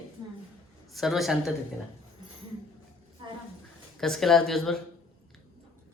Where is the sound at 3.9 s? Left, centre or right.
Centre.